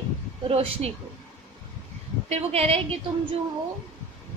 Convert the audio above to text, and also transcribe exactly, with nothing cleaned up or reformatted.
रोशनी को। फिर वो कह रहे हैं कि तुम जो हो।